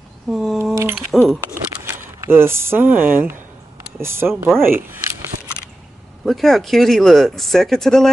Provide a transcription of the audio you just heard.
Oh, the sun is so bright. Look how cute he looks. Second to the last.